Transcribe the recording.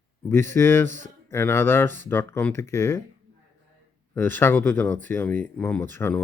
bcsandothers.com থেকে স্বাগত জানাচ্ছি। আমি মোহাম্মদ শাহনওয়াজ।